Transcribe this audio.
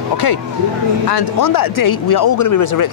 Okay, and on that day, we are all going to be resurrected.